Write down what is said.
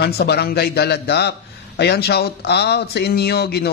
Sa Barangay Daladap. Ayan, shout out sa inyo, Ginoo.